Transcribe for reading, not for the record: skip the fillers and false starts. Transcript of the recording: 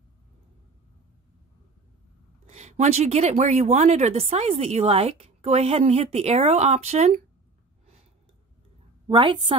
Once you get it where you want it or the size that you like, go ahead and hit the arrow option, write